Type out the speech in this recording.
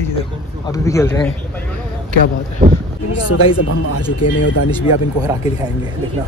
देखो अभी भी खेल रहे हैं, क्या बात है। सो गाइस अब हम आ चुके हैं, मैं और दानिश भी आप इनको हरा के दिखाएंगे, देखना।